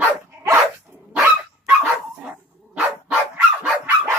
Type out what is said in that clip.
(no speech)